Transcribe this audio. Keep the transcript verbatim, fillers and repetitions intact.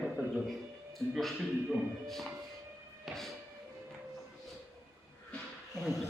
Пойдешь. Идешь ты, идем. Ой.